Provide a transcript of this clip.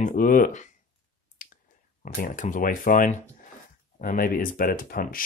I think that comes away fine. Maybe it is better to punch.